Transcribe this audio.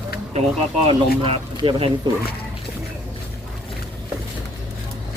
โจ๊กแล้วก็นมนะครับที่จะไปให้ลุงศูนย์